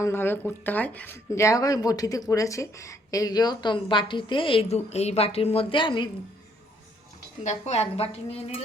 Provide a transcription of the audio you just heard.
কেমনভাবে করতে হয়। যাই হোক, আমি বটিতে করেছি। এই যে তো বাটিতে, এই বাটির মধ্যে আমি দেখো এক বাটি নিয়ে নিলাম।